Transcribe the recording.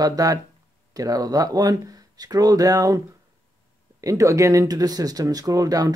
Got that. Get out of that one. Scroll down into the system. Scroll down.